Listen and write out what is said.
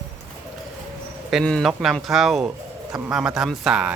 เป็นนกนำเข้าทำมาทำสาย